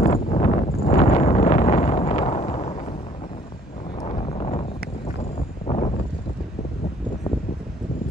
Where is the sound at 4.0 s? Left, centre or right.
Left.